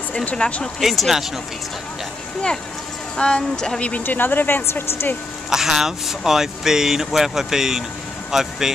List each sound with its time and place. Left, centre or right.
0.4 s speech: left
0.7 s speech: centre
3.2 s a woman's voice: centre
4.0 s speech: left
5.5 s speech: centre